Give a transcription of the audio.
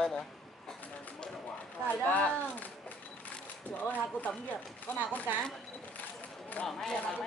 Phải đó. Trời ơi, hai cô tấm kìa. Con nào con cá?